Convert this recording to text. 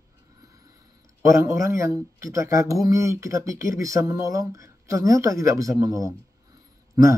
Orang-orang yang kita kagumi, kita pikir bisa menolong, ternyata tidak bisa menolong. Nah,